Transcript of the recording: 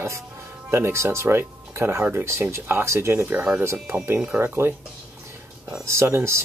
That makes sense, right? Kind of hard to exchange oxygen if your heart isn't pumping correctly. Sudden